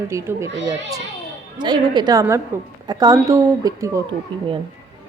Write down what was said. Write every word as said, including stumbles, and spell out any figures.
রেটও বেড়ে যাচ্ছে। যাই হোক, এটা আমার একান্ত ব্যক্তিগত ওপিনিয়ন।